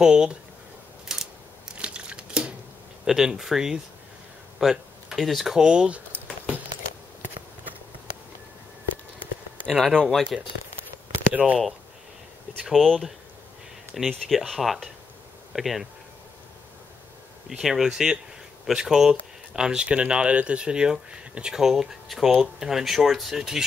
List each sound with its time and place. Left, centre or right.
0.0 s speech: centre
1.0 s a sound: centre
3.1 s speech: centre
9.7 s speech: centre
11.4 s speech: centre
12.6 s speech: centre
17.5 s speech: centre